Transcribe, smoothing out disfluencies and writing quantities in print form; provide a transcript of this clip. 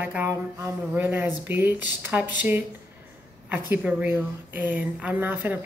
Like I'm a real ass bitch type shit. I keep it real, and I'm not finna.